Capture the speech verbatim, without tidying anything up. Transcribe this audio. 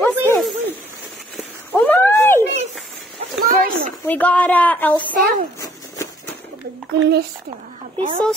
What's this? Oh my! First, we got uh, Elsa. Oh my goodness. He's so